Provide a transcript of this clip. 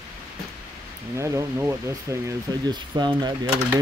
And I don't know what this thing is. I just found that the other day.